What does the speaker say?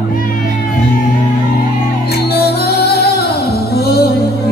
No.